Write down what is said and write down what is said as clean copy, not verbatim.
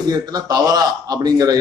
விஷயத்துல தவறா அப்படிங்கிற.